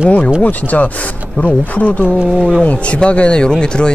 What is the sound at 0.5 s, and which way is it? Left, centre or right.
Speech, left.